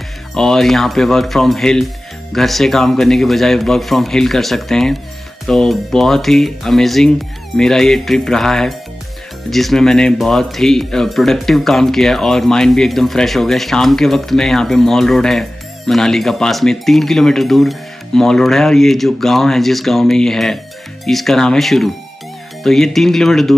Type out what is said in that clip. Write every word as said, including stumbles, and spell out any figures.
और यहाँ पे वर्क फ्रॉम हिल, घर से काम करने के बजाय वर्क फ्रॉम हिल कर सकते हैं। तो बहुत ही अमेजिंग मेरा ये ट्रिप रहा है जिसमें मैंने बहुत ही प्रोडक्टिव काम किया है और माइंड भी एकदम फ्रेश हो गया। शाम के वक्त में यहाँ पे मॉल रोड है मनाली का, पास में तीन किलोमीटर दूर मॉल रोड है। और ये जो गांव है, जिस गांव में ये है, इसका नाम है शुरू। तो ये तीन किलोमीटर दूर।